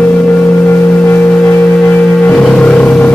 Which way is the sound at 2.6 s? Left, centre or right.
Left.